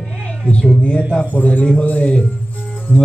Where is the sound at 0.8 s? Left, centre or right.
Left.